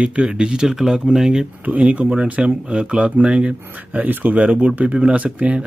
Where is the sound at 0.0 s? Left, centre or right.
Right.